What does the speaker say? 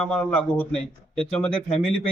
आम्हाला लागू होत नाही. त्याच्यामध्ये फॅमिली.